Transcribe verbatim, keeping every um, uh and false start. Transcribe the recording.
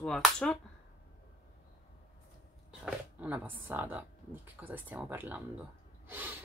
Swatch, cioè una passata, di che cosa stiamo parlando?